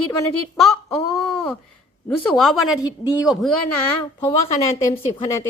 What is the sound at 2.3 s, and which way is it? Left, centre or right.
Speech, centre.